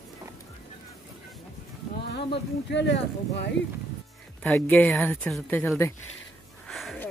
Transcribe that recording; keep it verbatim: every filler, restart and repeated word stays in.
हाँ हाँ मैं पूछे ले आता हूँ भाई। थक गए यार चलते चलते।